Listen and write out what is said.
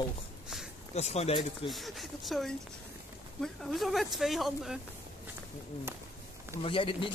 Dat is gewoon de hele truc. Of zoiets. Hoezo met twee handen? Omdat jij dit niet